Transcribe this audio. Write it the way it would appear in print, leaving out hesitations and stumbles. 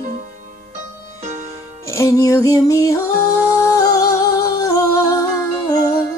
And you give me all.